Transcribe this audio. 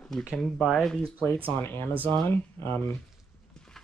You can buy these plates on Amazon.